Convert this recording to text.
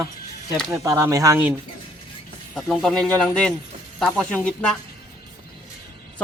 Siyempre para may hangin. Tatlong tornilyo lang din. Tapos yung gitna.